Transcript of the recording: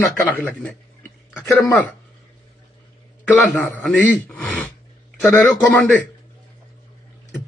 Na kana la Guinée. A kere mara. Clan nara, ani yi. C'est des recommandés.